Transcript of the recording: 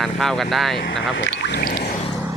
านข้าวกันได้นะครับผม